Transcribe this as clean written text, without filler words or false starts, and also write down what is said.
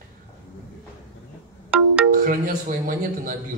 Храня свои монеты на бирже.